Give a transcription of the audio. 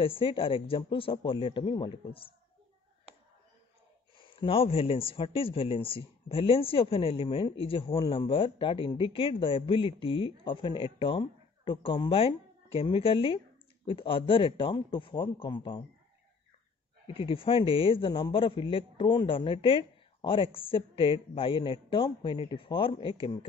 Acid are examples of polyatomic molecules. Now valency. What is valency? Valency of an element is a whole number that indicates the ability of an atom to combine chemically with other atom to form compound. It is defined as the number of electron donated or accepted by an atom when it forms a chemical.